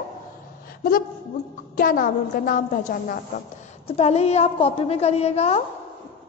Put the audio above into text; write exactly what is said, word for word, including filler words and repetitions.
मतलब क्या नाम है उनका, नाम पहचानना आपका। तो पहले ये आप कॉपी में करिएगा।